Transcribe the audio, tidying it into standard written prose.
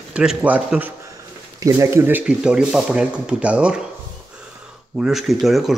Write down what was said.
Tres cuartos. Tiene aquí un escritorio para poner el computador. Un escritorio con